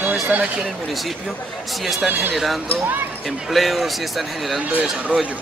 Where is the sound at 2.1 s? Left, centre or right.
Right.